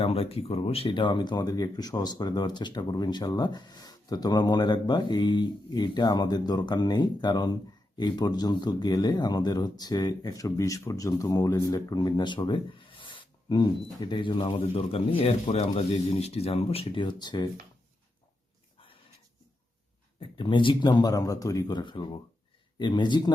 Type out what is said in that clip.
আমরা কি করব সেটাও আমি তোমাদেরকে একটু সহজ করে দেওয়ার চেষ্টা করবো ইনশাল্লাহ। তো তোমরা মনে রাখবা, এইটা আমাদের দরকার নেই, কারণ এই পর্যন্ত গেলে আমাদের হচ্ছে 120 পর্যন্ত মৌলের ইলেকট্রন বিন্যাস হবে। এটা এই জন্য আমাদের দরকার নেই। এরপরে আমরা যে জিনিসটি জানবো সেটি হচ্ছে একটা ম্যাজিক নাম্বার আমরা তৈরি করে ফেলবো। এই ম্যাজিক